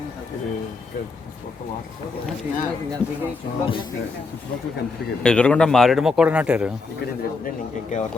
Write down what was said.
ఎదురుగుండా మారేడు మొక్క కూడా నాటారు. ఇక్కడ ఇంకెవరు.